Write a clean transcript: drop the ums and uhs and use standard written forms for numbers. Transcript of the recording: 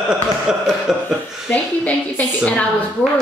Thank you, thank you, thank you. And I was worried.